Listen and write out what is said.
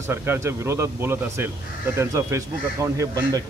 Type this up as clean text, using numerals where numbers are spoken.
सरकारच्या विरोधात बोलत असेल तर त्यांचं फेसबुक अकाउंट हे बंद.